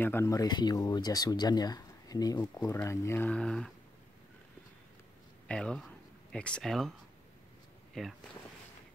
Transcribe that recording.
Akan mereview jas hujan ya. Ini ukurannya L, XL ya.